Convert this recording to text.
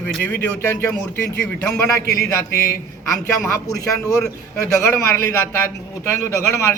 देवी देवतांच्या मूर्तींची विटंबना केली जाते, आमच्या महापुरुषांवर दगड मारले जातात, पुतळ्यांवर दगड मारले.